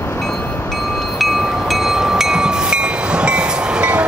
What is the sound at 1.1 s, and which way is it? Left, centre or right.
Train, centre.